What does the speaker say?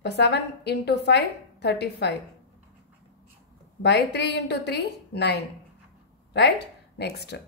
இப்போ 7 into 5 35 by 3 into 3 9, right? Next.